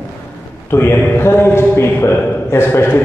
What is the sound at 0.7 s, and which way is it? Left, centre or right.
A man's voice, left.